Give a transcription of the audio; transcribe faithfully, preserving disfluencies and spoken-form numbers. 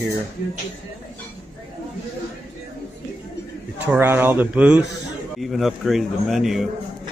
Here. They tore out all the booths, even upgraded the menu.